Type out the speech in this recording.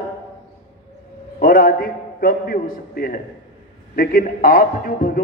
और अधिक कम भी हो सकती है, लेकिन आप जो भगवान।